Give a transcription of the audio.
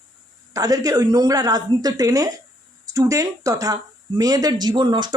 তাদেরকে ওই নোংরা রাজনীতিতে টেনে স্টুডেন্ট তথা মেয়েদের জীবন নষ্ট।